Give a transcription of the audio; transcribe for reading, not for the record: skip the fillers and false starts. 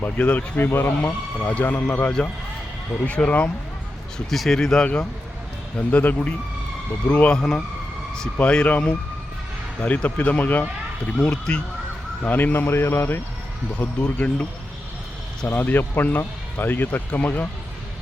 ಭಾಗ್ಯದ ಲಕ್ಷ್ಮೀ ಬಾರಮ್ಮ, ರಾಜ ನನ್ನ ರಾಜ, ಪರಶುರಾಮ್, ಶ್ರುತಿ ಸೇರಿದಾಗ, ಗಂಧದ ಗುಡಿ, ಬಬ್ರುವಾಹನ, ಸಿಪಾಯಿ ರಾಮು, ದಾರಿ ತಪ್ಪಿದ ಮಗ, ತ್ರಿಮೂರ್ತಿ, ನಾನಿನ್ನ ಮರೆಯಲಾರೆ, ಬಹದ್ದೂರ್ ಗಂಡು, ಸನಾದಿ ಅಪ್ಪಣ್ಣ, ತಾಯಿಗೆ ತಕ್ಕ ಮಗ.